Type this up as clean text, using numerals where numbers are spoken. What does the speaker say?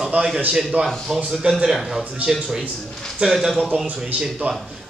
找到一个线段，同时跟这两条直线垂直，这个叫做公垂线段。